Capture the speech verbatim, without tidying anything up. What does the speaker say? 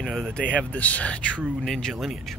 You know, that they have this true ninja lineage.